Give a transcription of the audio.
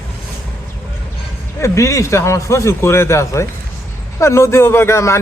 এই ব্রিজটা আমার শ্বশুর করে দেওয়া আছে, নদী ওভার।